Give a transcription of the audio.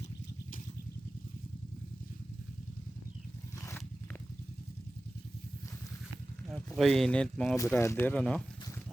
Napakainit mga brother, ano?